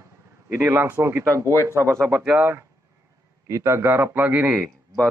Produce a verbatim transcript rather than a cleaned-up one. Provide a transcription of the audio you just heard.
Ini langsung kita goet sahabat-sahabat ya. Kita garap lagi nih.